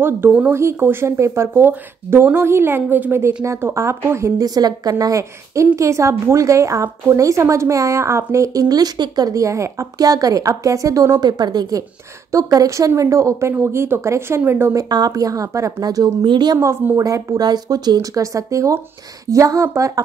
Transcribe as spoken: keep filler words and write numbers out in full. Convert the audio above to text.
दोनों ही question paper को दोनों ही लैंग्वेज में देखना, तो आपको हिंदी सेलेक्ट करना है। इन केस आप भूल गए, आपको नहीं समझ में आया, आपने इंग्लिश टिक कर दिया है, अब क्या करें, अब कैसे दोनों पेपर देखें, तो correction window open होगी। तो करेक्शन विंडो में आप यहाँ पर अपना जो medium of mode है पूरा इसको चेंज कर सकते हो। यहाँ पर।